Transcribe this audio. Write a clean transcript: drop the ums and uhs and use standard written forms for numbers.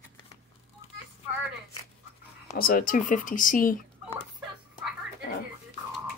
Also a 250C.